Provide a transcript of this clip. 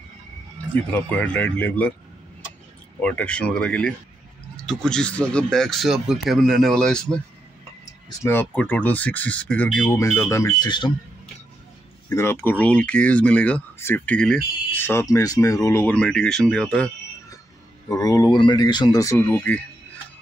इधर आपको headlight leveller और टेक्सचर वगैरह के लिए। तो कुछ इस तरह का बैक से आपका कैबिन रहने वाला है। इसमें आपको टोटल 6 स्पीकर की वो मिल जाता है म्यूजिक सिस्टम। इधर आपको रोल केज मिलेगा सेफ्टी के लिए, साथ में इसमें roll over medication भी आता है। Roll over medication दरअसल वो कि।